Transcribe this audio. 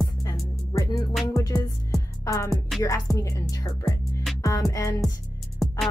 and written languages, you're asking me to interpret. And